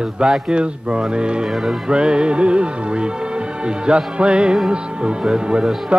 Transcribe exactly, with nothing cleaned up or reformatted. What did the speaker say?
His back is brawny and his brain is weak. He's just plain stupid with a